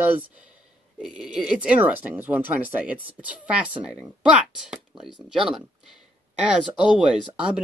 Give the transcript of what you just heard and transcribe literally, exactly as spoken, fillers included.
Does it's interesting, is what I'm trying to say. It's, it's fascinating. But, ladies and gentlemen, as always, I've been